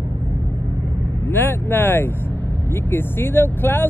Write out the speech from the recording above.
Not nice. You can see them clouds.